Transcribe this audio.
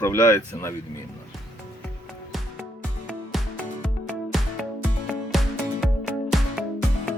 Справляється на відмінно.